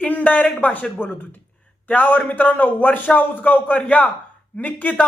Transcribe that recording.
Indirect भाषेत बोलत होती. त्यावर मित्रांनो, वर्षा उसगावकर या निकिता.